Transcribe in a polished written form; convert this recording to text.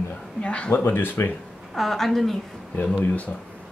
Yeah. What do you spray? Underneath. Yeah, no use. Huh?